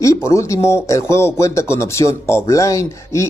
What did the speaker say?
Y por último, el juego cuenta con opción offline y